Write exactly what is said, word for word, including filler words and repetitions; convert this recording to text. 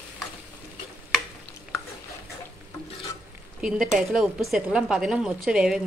இந்த டயத்தில் உப்பு சேர்த்துக்கலாம். பார்த்தீங்கன்னா மொச்சை வேக.